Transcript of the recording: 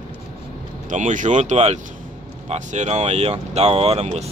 Tamo junto, Wellington. Parceirão aí, ó. Da hora, moço.